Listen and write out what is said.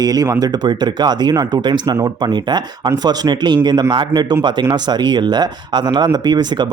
எலி வந்துட்டு போயிட்டு இருக்கு. அதையும் நான் 2 டைம்ஸ் நான் நோட் பண்ணிட்டேன். அன்ஃபார்ச்சுனேட்லி இங்கே இந்த மேக்னெட்டும் பார்த்தீங்கன்னா சரியில்லை. அதனால் அந்த பிவிசி.